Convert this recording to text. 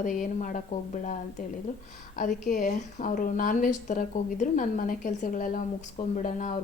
ಏನು ಮಾಡೋಕ್ಕೆ ಹೋಗಬೇಡ ಅಂತೇಳಿದರು. ಅದಕ್ಕೆ ಅವರು ನಾನ್ ವೆಜ್ ತರಕ್ಕೆ ಹೋಗಿದ್ದರು. ನಾನು ಮನೆ ಕೆಲಸಗಳೆಲ್ಲ ಮುಗಿಸ್ಕೊಂಬಿಡೋಣ ಅವ್ರು.